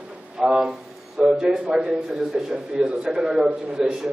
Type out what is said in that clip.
So James Martin introduced Hessian free as a second order optimization.